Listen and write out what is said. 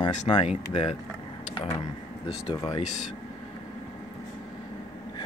Last night that this device.